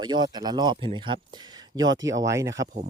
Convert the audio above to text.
ยอดแต่ละรอบเห็นไหมครับ ยอดที่เอาไว้นะครับผม